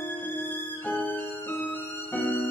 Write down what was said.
(no speech)